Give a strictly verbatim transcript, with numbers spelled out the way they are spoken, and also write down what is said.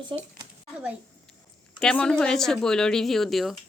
কেমন হয়েছে বইলো, রিভিউ দিও।